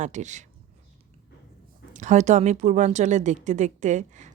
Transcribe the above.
মাটির। হয়তো আমি পূর্বাঞ্চলে দেখতে দেখতে।